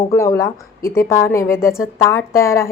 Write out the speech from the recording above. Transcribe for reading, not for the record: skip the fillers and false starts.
भोग लावला. इथे पहा, नैवेद्याचं ताट तयार आहे.